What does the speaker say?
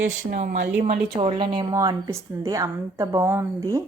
మళ్ళీ మళ్ళీ చూడలేనేమో అనిపిస్తుంది, అంత బాగుంది.